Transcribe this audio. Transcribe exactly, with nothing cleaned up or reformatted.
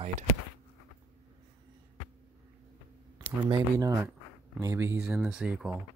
Or maybe not. Maybe he's in the sequel.